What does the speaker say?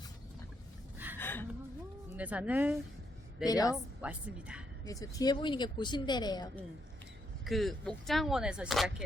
국내산을 내려왔습니다. 네, 저 뒤에 보이는 게 고신대래요. 그 목장원에서 시작해.